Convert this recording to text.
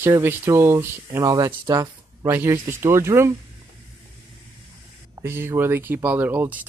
Service tools and all that stuff. Right here's the storage room. This is where they keep all their old stuff.